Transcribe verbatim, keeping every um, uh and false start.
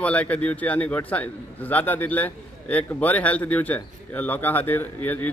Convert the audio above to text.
भलायकी दिवची आनी घटसाण जाता तितलें एक बरें हेल्थ दिवचें लोकां खातीर. ही.